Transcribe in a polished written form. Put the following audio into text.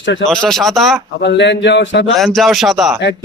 দশটা সাদা, আবার ল্যাঞ্জাও সাদা, ল্যাঞ্জাও সাদা।